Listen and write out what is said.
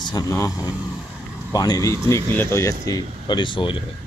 نہ ہون، پانی دی اتنی قلت ہو جاسی، بڑی سوچ ہوئے۔